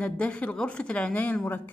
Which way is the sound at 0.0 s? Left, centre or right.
Left.